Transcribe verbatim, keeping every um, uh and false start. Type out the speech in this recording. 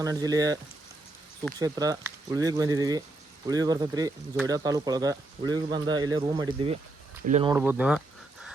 ಕನ್ನಡ ಜಿಲ್ಲೆಯ ಸುಕ್ಷೇತ್ರ ಉಳ್ವಿಗೆ ಬಂದಿದ್ದೀವಿ. ಉಳ್ವಿ ಬರ್ತೈತ್ರಿ ಜೋಯಿಡಾ ತಾಲೂಕೊಳಗೆ. ಉಳ್ವಿಗೆ ಬಂದ ಇಲ್ಲೇ ರೂಮ್ ಮಾಡಿದ್ದೀವಿ. ಇಲ್ಲೇ ನೋಡ್ಬೋದು ನೀವು.